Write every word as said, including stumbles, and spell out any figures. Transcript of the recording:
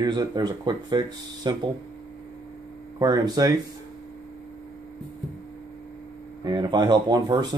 Use it. There's a quick fix, simple, aquarium safe. And if I help one person,